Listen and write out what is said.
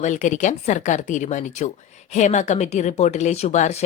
വൽക്കരിക്കാൻ സർക്കാർ തീരുമാനിച്ചു. ഹേമ കമ്മിറ്റി റിപ്പോർട്ടിലെ ശുപാർശ.